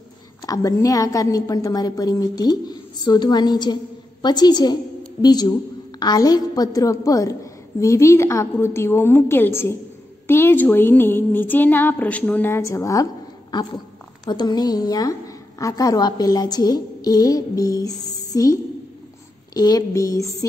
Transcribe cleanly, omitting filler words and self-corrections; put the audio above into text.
આ બંને આકારની પણ તમારે પરિમિતિ શોધવાની છે. પછી છે બીજું, આલેખ પત્ર પર વિવિધ આકૃતિઓ મૂકેલ છે તે જોઈને નીચેના પ્રશ્નોના જવાબ આપો. હવે તમને અહીંયા આકારો આપેલા છે A B C, A B C.